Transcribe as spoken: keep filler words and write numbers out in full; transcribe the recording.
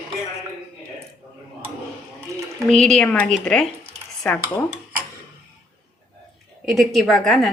Medium ಆಗಿದ್ದರೆ ಸಾಕು. ಇದಕ್ಕಿವಾಗ ನಾನು.